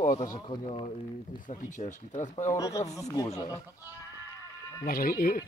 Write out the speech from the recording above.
O to, że konio jest taki ciężki. Teraz mają rucha w górze. Uważaj.